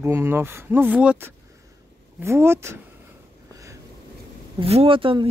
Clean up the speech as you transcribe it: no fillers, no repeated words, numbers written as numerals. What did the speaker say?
Гумнов. Ну вот, вот, вот он.